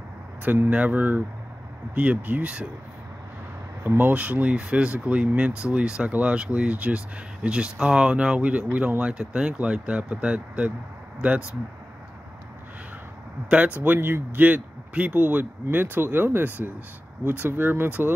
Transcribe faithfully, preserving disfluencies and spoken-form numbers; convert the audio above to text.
To never be abusive. Emotionally, physically, mentally, psychologically. It's just, it's just, oh no, we we don't like to think like that. But that, that, that's, that's when you get people with mental illnesses, with severe mental